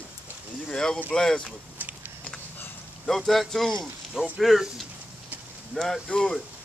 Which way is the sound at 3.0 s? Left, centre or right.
Centre.